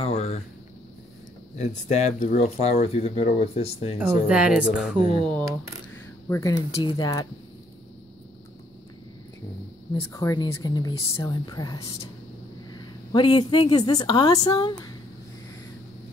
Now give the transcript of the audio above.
And stab the real flower through the middle with this thing. Oh, so that is cool. We're going to do that. Okay. Miss Courtney's going to be so impressed. What do you think? Is this awesome?